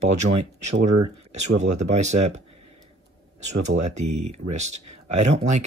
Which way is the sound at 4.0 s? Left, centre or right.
Right.